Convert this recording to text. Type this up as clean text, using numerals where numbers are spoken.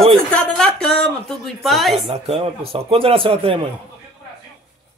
Sentada na cama, tudo em paz. Sentada na cama, pessoal. Quantos anos a senhora tem, mãe?